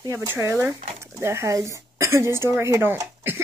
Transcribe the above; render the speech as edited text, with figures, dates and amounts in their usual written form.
We have a trailer that has this door right here don't.